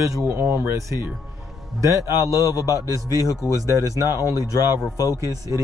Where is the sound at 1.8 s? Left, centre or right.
Right.